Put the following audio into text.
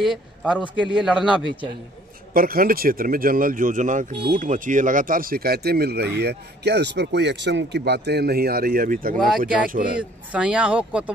और उसके लिए लड़ना भी चाहिए। प्रखंड क्षेत्र में जल नल योजना की लूट मची है, लगातार शिकायतें मिल रही है, क्या इस पर कोई एक्शन की बातें नहीं आ रही है अभी तक? ना कोई जांच हो रहा है। सैया हो।